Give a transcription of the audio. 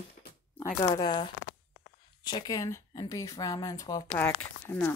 I got a chicken and beef ramen 12 pack. I'm not